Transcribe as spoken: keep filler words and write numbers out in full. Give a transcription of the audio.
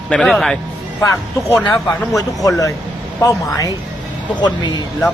ในประเทศไทย ฝากทุกคนนะครับฝากนักมวยทุกคนเลย เป้าหมายทุกคนมีแล้ว